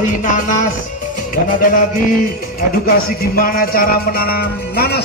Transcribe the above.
Nanas, dan ada lagi edukasi gimana cara menanam nanas.